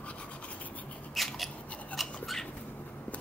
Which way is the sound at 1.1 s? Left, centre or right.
Centre.